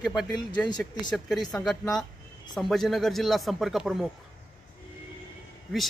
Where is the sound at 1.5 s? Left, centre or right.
Centre.